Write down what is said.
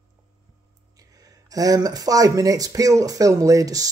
5 minutes, peel film lid,